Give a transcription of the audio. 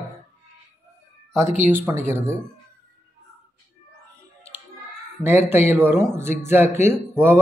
அதுக்கு யூஸ் பண்ணிக்கிறது. நேர் தையல் வரும், ஜிக்ஸாக்கு, ஓவர்.